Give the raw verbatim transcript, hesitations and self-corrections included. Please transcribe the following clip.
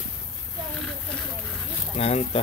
Nanta.